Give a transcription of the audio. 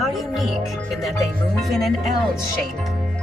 Are unique in that they move in an L shape.